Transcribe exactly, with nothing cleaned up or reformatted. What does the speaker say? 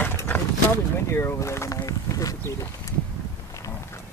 It's probably windier over there than I anticipated.